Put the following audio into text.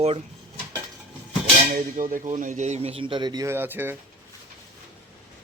এবং এইদিকেও দেখুন, এই যে এই মেশিনটা রেডি হয়ে আছে।